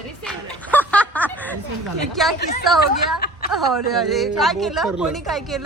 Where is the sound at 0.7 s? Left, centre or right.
Centre.